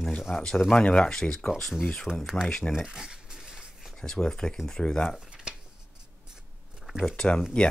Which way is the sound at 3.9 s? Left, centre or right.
Centre.